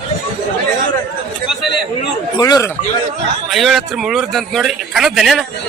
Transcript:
ಮುಳ್ಳೂರು, ಐಹೊಳೆ ಹತ್ರ ಮುಳ್ಳೂರ್ದಂತ ನೋಡ್ರಿ. ಕನ್ನಡನೇನ?